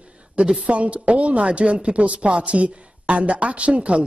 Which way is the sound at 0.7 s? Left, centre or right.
Right.